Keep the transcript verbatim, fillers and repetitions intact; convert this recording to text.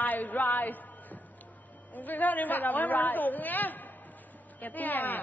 Rice มันคือแค่นี้แบบโอ้ยมันสูงไง แกเตี้ยไง